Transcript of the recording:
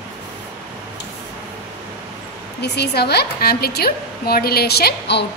This is our amplitude modulation output.